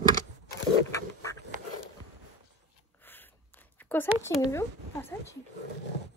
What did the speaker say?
Ficou certinho, viu? Tá certinho.